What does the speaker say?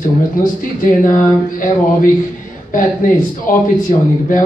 Umetnosti, te na evo ovih 15 oficijalnih.